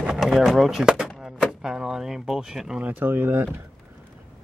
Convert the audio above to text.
I got roaches coming out of this panel. I ain't bullshitting when I tell you that.